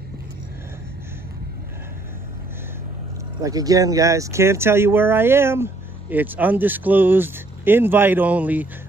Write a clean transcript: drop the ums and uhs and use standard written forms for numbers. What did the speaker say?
Like again, guys, can't tell you where I am. It's undisclosed, invite only.